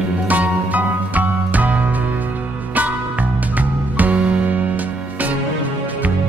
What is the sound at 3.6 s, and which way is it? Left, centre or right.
Music, right.